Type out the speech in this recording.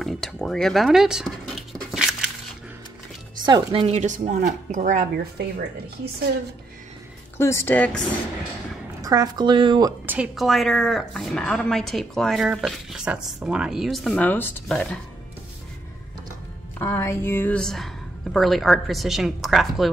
Need to worry about it. So then you just want to grab your favorite adhesive, glue sticks, craft glue, tape glider. I am out of my tape glider, but because that's the one I use the most, but I use the Burley Art Precision Craft Glue.